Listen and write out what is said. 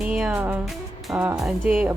आणि जे.